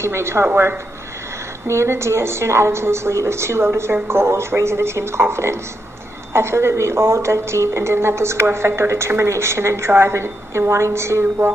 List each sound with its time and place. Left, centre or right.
0.0 s speech: right